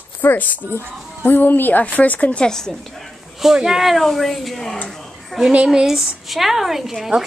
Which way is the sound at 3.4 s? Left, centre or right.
Centre.